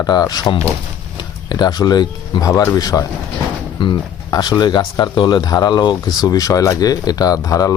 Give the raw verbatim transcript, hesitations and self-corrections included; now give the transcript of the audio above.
কাটা সম্ভব, এটা আসলে ভাবার বিষয়। আসলে গাছ কাটতে হলে ধারালো কিছু বিষয় লাগে, এটা ধারালো।